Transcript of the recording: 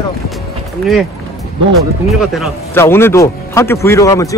합류해. 너 내 동료가 되라. 자, 오늘도 학교 브이로그 한번 찍어.